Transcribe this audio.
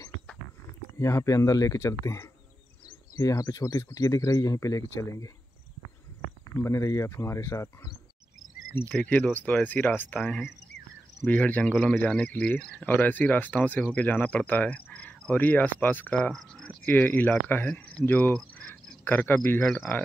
यहाँ पे अंदर लेके चलते हैं। ये यहाँ पे छोटी सी कुटिया दिख रही है, यहीं पे लेके चलेंगे। बने रहिए आप हमारे साथ। देखिए दोस्तों, ऐसी रास्ताएं हैं बीहड़ जंगलों में जाने के लिए और ऐसी रास्ताओं से होके जाना पड़ता है। और ये आसपास का ये इलाका है जो करका बीहड़।